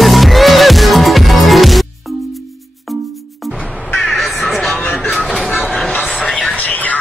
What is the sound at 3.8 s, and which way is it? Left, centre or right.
Crow, left.